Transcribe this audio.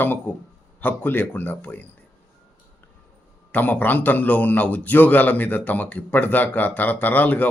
తమకు హక్కు లేకుండా పోయింది. తమ ప్రాంతంలో ఉన్న ఉద్యోగాల మీద తమకు ఇప్పటిదాకా తరతరాలుగా.